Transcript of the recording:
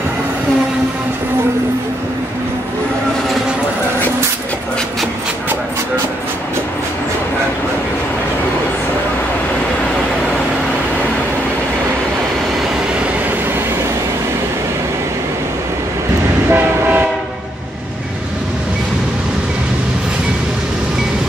(no speech)